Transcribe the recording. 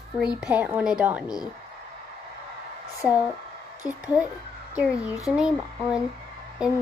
Free pet on AdoptMe. So just put your username on in